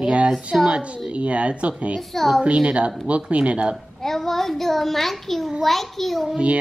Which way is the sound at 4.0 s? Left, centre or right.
Centre.